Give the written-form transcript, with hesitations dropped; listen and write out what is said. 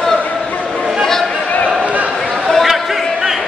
You got 2, 3.